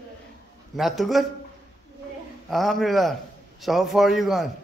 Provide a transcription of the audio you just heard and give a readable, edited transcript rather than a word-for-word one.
Not too good? Yeah. Alhamdulillah. So how far are you going?